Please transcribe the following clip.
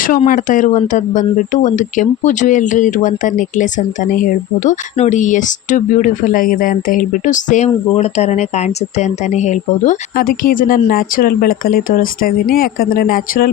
Show ಮಾಡ್ತಾ ಇರುವಂತದ್ದು ಬಂದ್ಬಿಟ್ಟು ಒಂದು ಕೆಂಪು ಜ್ಯುವೆಲ್ರಿ ಇರುವಂತ ನೆಕ್ಲೆಸ್ ಅಂತಾನೆ ಹೇಳ್ಬೋದು. ನೋಡಿ, ಎಷ್ಟು ಬ್ಯೂಟಿಫುಲ್ ಆಗಿದೆ ಅಂತ ಹೇಳ್ಬಿಟ್ಟು ಸೇಮ್ ಗೋಲ್ಡ್ ತರನೇ ಕಾಣಿಸುತ್ತೆ ಅಂತಾನೆ ಹೇಳ್ಬೋದು. ಅದಕ್ಕೆ ಇದನ್ನ ನ್ಯಾಚುರಲ್ ಬೆಳಕಲ್ಲಿ ತೋರಿಸ್ತಾ ಇದ್ದೀನಿ, ಯಾಕಂದ್ರೆ ನ್ಯಾಚುರಲ್.